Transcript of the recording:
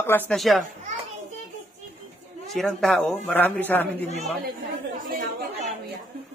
Class na siya. Sirang tao, marami sa amin din yun, ma'am.